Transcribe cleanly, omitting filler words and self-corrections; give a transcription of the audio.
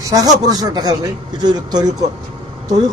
শাখা প্রশাখা দেখা যায়, এটা হইল তরিকত। তরিকত।